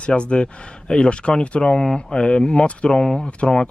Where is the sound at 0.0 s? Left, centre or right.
Left.